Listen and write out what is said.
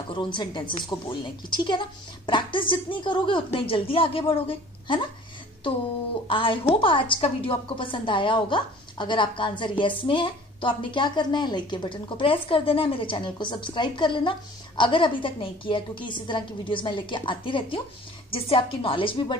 करो उन सेंटेंसेस को बोलने की, ठीक है ना। प्रैक्टिस जितनी करोगे उतना ही जल्दी आगे बढ़ोगे, है ना। तो I hope आज का वीडियो आपको पसंद आया होगा। अगर आपका आंसर येस में है तो आपने क्या करना है, लाइक के बटन को प्रेस कर देना है, मेरे चैनल को सब्सक्राइब कर लेना अगर अभी तक नहीं किया, क्योंकि इसी तरह की वीडियोस मैं लेके आती रहती हूँ जिससे आपकी नॉलेज भी बढ़े।